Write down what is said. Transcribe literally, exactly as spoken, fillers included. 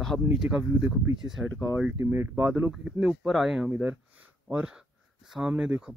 अब नीचे का व्यू देखो, पीछे साइड का अल्टीमेट, बादलों के कितने ऊपर आए हैं हम इधर। और सामने देखो।